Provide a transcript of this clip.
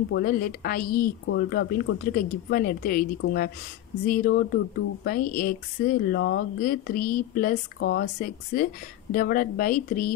Pole let I equal to அப்படின்னு கொடுத்துருக்க given எடுத்து எழுதிக்கோங்க. 0 to 2 pi x log 3 plus cos x divided by 3.